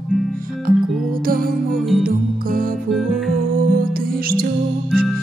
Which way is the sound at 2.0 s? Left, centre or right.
Right.